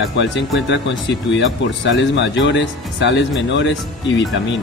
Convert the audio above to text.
La cual se encuentra constituida por sales mayores, sales menores y vitaminas.